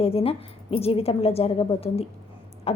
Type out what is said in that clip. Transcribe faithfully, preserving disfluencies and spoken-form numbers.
తేదీన మీ జీవితంలో జరగబోతుంది.